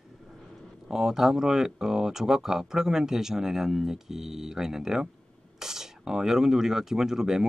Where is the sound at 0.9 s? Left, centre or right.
Centre.